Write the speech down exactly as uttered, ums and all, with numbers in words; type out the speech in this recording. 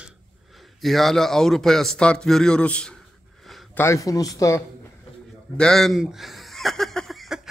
İhale Avrupa'ya start veriyoruz. Tayfun Usta, ben.